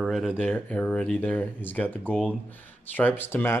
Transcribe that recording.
Already there. He's got the gold stripes to match.